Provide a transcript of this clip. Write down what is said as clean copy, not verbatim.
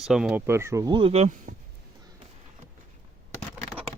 З самого першого вулика.